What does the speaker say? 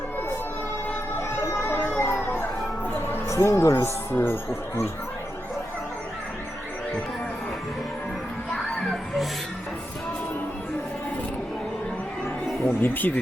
프링글스 뽑기. 오, 미피도.